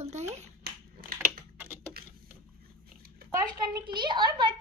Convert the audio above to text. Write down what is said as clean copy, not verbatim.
बोलता है वॉश करने के लिए और।